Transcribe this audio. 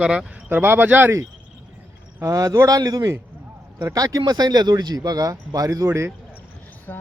करा. तर बाबा जारी जोड आणली तुम्ही, तर काय किंमत सांगितली या जोडीची? बघा, भारी जोड आहे.